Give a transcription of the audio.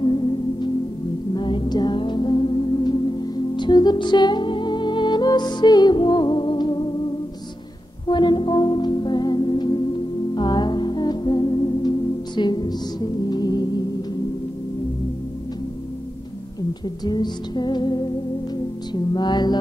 With my darling to the Tennessee Waltz, when an old friend I happened to see introduced her to my love.